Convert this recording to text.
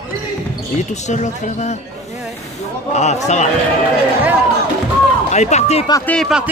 Il est tout seul l'autre là-bas. Ah, ça va. Allez, partez, partez, partez.